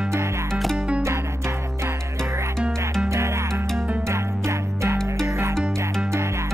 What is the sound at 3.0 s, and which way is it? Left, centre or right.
Music, right.